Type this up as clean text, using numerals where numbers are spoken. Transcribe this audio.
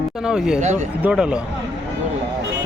దూడలు.